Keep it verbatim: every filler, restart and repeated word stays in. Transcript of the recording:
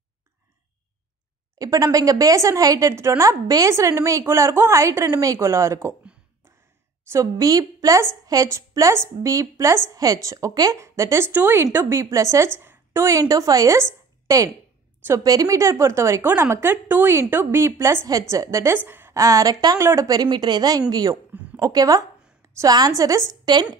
இப்போ நம்ம இங்கே base and height எடுத்துட்டோம்னா பேஸ் ரெண்டுமே ஈக்குவலாக இருக்கும், ஹைட் ரெண்டுமே ஈக்குவலாக இருக்கும். So B plus H plus B plus H, okay, that is two into B plus H, two into five is ten. So perimeter பொறுத்த வரைக்கும் நமக்கு two into B plus H, that is ரெக்டாங்கிளோட பெரிமீட்டரே தான் இங்கேயும், ஓகேவா? So answer is ten.